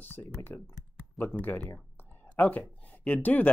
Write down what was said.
See, make it looking good here. Okay, you do that.